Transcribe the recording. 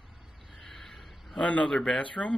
Another bathroom.